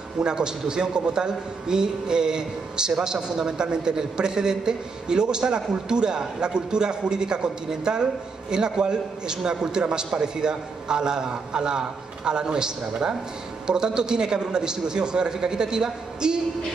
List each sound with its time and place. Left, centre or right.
0.2 s a man's voice: right